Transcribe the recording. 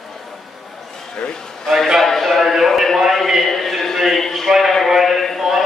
Okay, so they're on their way here. This is the straight under 18 final.